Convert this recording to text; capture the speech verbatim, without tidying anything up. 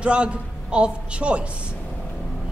Drug of choice.